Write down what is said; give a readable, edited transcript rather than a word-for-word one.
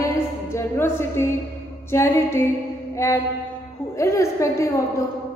Generosity, charity, and who, irrespective of the